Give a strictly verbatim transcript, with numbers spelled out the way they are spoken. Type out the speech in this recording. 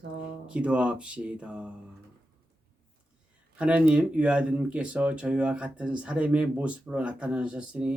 기도합시다. 하나님, 외아드님께서 저희와 같은 사람의 모습으로 나타나셨으니.